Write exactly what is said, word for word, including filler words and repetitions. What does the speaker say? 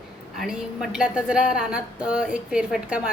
आणि म्हटलं आता जरा रानात एक फेरफटका मार.